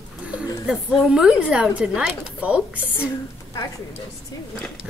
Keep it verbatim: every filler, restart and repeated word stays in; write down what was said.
The full moon's out tonight, folks. Actually, there's two.